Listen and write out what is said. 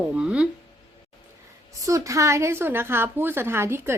ม สุดท้ายที่สุดนะคะ ผู้ศรัทธาที่เกิด